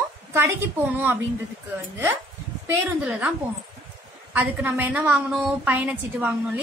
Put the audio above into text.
கடைக்கு போகணும் அப்படின்றதுக்கு வந்து பேருந்துல தான் போகணும். அதுக்கு நம்ம என்ன வாங்கணும்? பயணச்சீட்டு வாங்கணும்.